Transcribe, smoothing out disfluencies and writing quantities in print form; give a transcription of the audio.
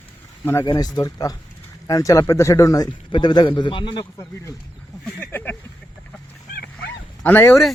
మన గణేష్ దొరుకుతా. కానీ చాలా పెద్ద షెడ్ ఉన్నది, పెద్ద పెద్ద గణపతులు. అన్న ఎవరే?